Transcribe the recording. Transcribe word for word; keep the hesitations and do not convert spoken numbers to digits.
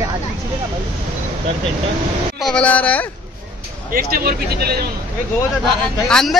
Sir centre. पगला आ रहा है। एक स्टेप और पीछे चले जाओ ना। अंदर।